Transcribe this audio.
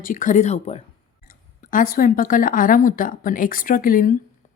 खरी धावपळ. आज स्वयंपाकाला आराम होता, पण एक्स्ट्रा क्लिनिंग.